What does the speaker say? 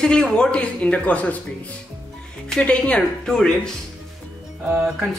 Basically, what is intercostal space? If you're taking your two ribs,